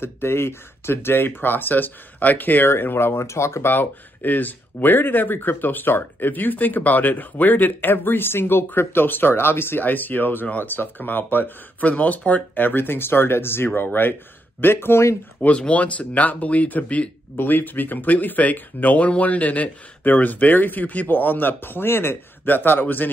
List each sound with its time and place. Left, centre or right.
0.0 s speech: left
15.4 s speech: left